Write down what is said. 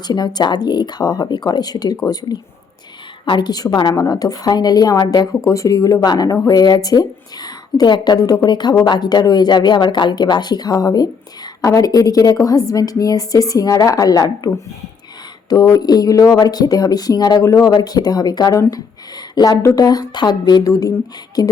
না, চা দিয়েই খাওয়া হবে কড়াইশুটির কচুরি, আর কিছু বানাবো না। তো ফাইনালি আমার দেখো কচুরিগুলো বানানো হয়ে গেছে। তো একটা দুটো করে খাবো, বাকিটা রয়ে যাবে, আবার কালকে বাসি খাওয়া হবে। আবার এদিকে দেখো হাজব্যান্ড নিয়ে এসছে সিঙ্গারা আর লাড্ডু। তো এইগুলো আবার খেতে হবে, সিঙ্গারাগুলো আবার খেতে হবে, কারণ লাড্ডুটা থাকবে দুদিন, কিন্তু।